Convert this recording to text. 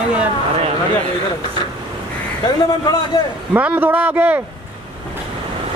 Kareena ma'am थोड़ा आगे। Ma'am थोड़ा आगे।